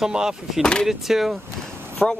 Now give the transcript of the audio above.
Come off if you needed to. Front